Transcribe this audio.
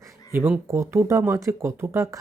এবং কতটা মাছে কতটা।